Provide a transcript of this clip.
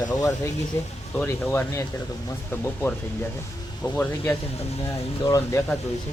સવાર થઈ ગઈ છે, સોરી સવાર નહીં, અત્યારે તો મસ્ત બપોર થઈ ગયા છે. બપોર થઈ ગયા છે ને તમને આ હિંડોળો દેખાતું હોય છે.